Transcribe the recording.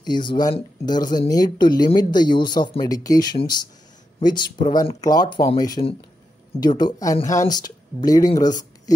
is when there is a need to limit the use of medications which prevent clot formation due to enhanced bleeding risk.